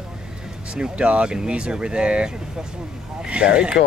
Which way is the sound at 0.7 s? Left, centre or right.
Right.